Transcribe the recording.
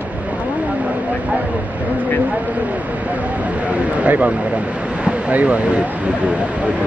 Ahí va una grande. Ahí va, ahí va.